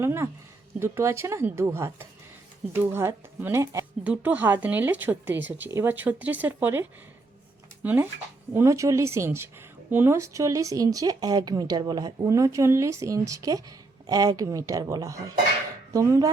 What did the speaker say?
না, দুটো আছে না, দু হাত, দু হাত মানে দুটো হাত নিলে 36 হচ্ছে। এবার 36-এর পরে মানে 39 ইঞ্চ, 39 ইঞ্চে 1 মিটার বলা হয়, 39 ইঞ্চকে 1 মিটার বলা হয়। তোমরা।